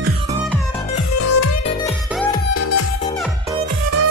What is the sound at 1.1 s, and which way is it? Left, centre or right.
Music, left.